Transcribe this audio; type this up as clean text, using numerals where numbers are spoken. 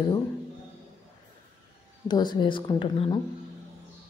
దోశ వేసుకుంటున్నాను.